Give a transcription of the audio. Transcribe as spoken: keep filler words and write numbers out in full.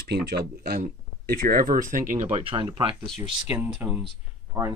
Paint job. And if you're ever thinking about trying to practice your skin tones or